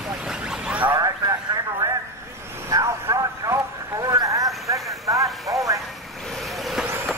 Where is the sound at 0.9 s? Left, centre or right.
Right.